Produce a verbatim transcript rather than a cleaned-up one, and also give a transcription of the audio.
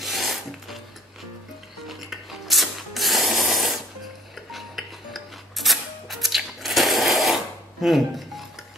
Hmm.